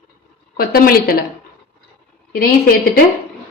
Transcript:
கொத்தமல்லி தழை இதையும் சேர்த்துட்டு.